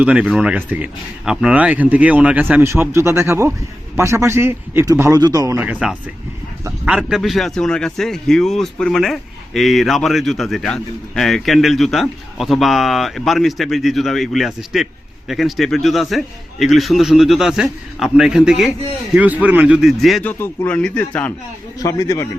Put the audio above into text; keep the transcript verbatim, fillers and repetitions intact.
জুতা নেবেন ওনার কাছ থেকে। আপনারা এখান থেকে ওনার কাছে আমি সব জুতা দেখাবো, পাশাপাশি একটু ভালো জুতো ওনার কাছে আছে। তা আরেকটা বিষয় আছে, ওনার কাছে হিউজ পরিমাণে এই রাবারের জুতা, যেটা ক্যান্ডেল জুতা অথবা বার্মিস টাইপের যে জুতা, এগুলি আছে। স্টেপ দেখেন, স্টেপের জুতা আছে, এগুলি সুন্দর সুন্দর জুতা আছে। আপনার এখান থেকে হিউজ পরিমাণে যদি যে যতগুলো নিতে চান সব নিতে পারবেন।